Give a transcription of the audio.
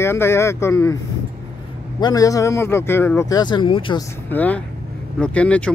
Anda ya con... Bueno, ya sabemos lo que hacen muchos, ¿verdad? Lo que han hecho.